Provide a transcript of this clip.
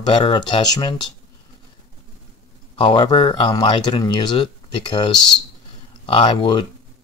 Better attachment. However, I didn't use it because I would